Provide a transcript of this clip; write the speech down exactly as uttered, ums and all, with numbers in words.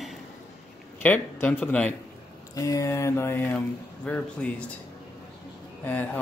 Okay, done for the night. And I am very pleased at how